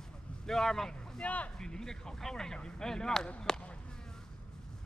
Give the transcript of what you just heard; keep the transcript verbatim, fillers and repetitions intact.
六二吗？六二。对，你们得考 cover 一下。哎，六二。